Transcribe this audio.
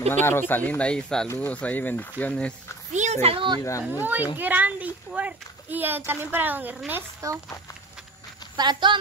Hermana Rosalinda ahí, saludos ahí, bendiciones. Sí, un saludo muy grande y fuerte. Y también para don Ernesto. Para todos.